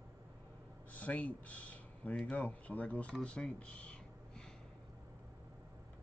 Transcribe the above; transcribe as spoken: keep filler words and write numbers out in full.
Saints. There you go. So that goes to the Saints.